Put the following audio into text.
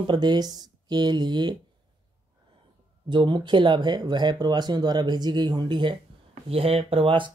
प्रदेश के लिए जो मुख्य लाभ है वह प्रवासियों द्वारा भेजी गई हुंडी है। यह प्रवास।